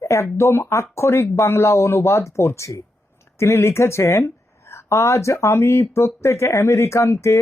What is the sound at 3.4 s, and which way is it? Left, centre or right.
Speech, left.